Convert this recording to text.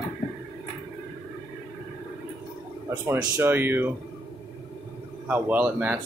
I just want to show you how well it matched.